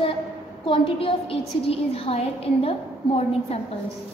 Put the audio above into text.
The quantity of HCG is higher in the morning samples.